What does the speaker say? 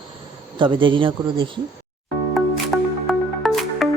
তবে দেরি না করে দেখি।